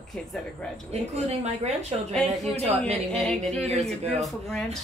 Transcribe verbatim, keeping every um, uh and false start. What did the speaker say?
Kids that are graduating. Including my grandchildren that you taught your, many, many, many years ago. Your beautiful grandchildren.